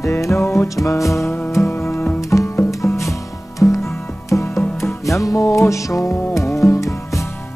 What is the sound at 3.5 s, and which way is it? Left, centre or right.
Music, left.